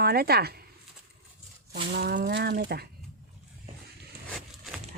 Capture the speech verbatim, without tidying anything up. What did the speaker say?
อแล้วจ้ะ สองนองามๆเลยจ้ะ